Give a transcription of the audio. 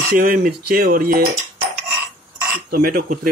पिसे हुए मिर्चे और ये टोमेटो कुतरे।